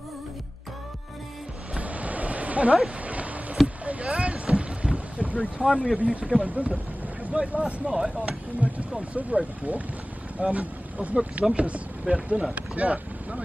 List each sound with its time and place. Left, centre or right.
1.8 s a sound: right
3.6 s boat: right
5.6 s speech: centre
8.2 s speech: right